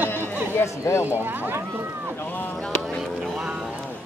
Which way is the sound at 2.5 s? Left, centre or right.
Centre.